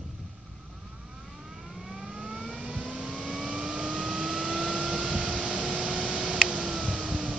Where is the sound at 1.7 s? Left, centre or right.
Centre.